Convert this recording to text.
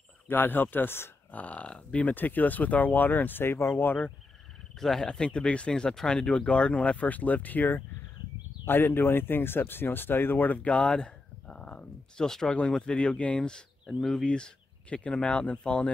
God helped us be meticulous with our water and save our water. Because I think the biggest thing is I'm trying to do a garden. When I first lived here, I didn't do anything except, study the Word of God. Still struggling with video games and movies, kicking them out and then falling